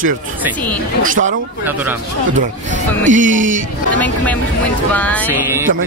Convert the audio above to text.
Sim. Gostaram? Adoramos. Adoraram. E também comemos muito bem. Sim. Também.